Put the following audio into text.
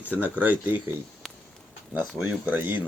На край тихий, на свою країну.